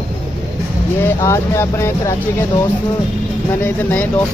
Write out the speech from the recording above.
ये आज मैं अपने कराची के दोस्त, मैंने इधर नए दोस्त।